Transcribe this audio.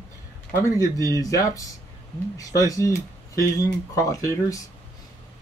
I'm going to give the Zapp's Spicy Cajun Crawtators.